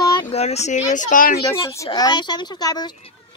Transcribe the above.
Go to Secret Squad and go subscribe. I have 7 subscribers.